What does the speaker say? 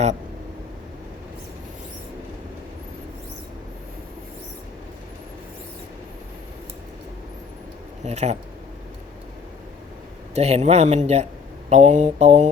นะครับ จะเห็นว่ามันจะตรงตรง